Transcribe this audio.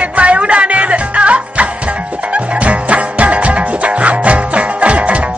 බය වුණා නේද?